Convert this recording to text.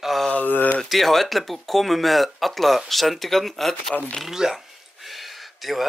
Að DHL er komið með alla sendingarnar, DHL.